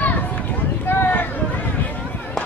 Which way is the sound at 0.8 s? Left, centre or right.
Left.